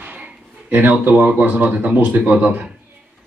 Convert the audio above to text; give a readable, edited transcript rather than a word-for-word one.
Ennen ottelun alkua sanoit, että mustikoita.